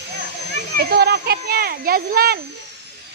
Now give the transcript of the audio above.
Itu raketnya, Jazlan.